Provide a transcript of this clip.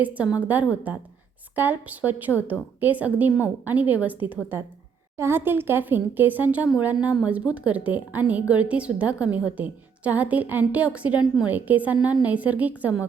केस चमकदार होतात, स्कॅल्प स्वच्छ होतो, केस अगदी मऊ आणि व्यवस्थित होतात. चहातील कॅफिन केसांच्या मुळांना मजबूत करते आणि गळतीसुद्धा कमी होते. चहातील अँटीऑक्सिडंटमुळे केसांना नैसर्गिक चमक.